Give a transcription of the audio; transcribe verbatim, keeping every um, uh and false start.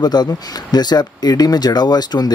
बता दूं, जैसे आप एडी में जड़ा हुआ स्टोन।